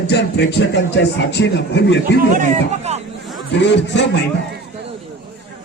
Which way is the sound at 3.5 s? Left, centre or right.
Left.